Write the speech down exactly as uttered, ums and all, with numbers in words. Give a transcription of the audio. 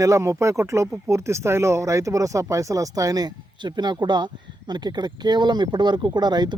నెల ముప్పై ఒకటిలోపు పూర్తి స్థాయిలో రైతు భరోసా పైసలు వస్తాయని చెప్పినా కూడా మనకి ఇక్కడ కేవలం ఇప్పటి వరకు కూడా రైతు.